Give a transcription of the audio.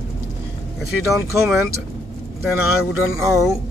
If you don't comment, then I wouldn't know.